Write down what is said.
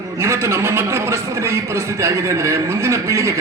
ಇವತ್ತು ನಮ್ಮ ಮಕ್ಕಳ ಪರಿಸ್ಥಿತಿ ಈ ಪರಿಸ್ಥಿತಿ ಆಗಿದೆ ಅಂದ್ರೆ ಮುಂದಿನ ಪೀಳಿಗೆ.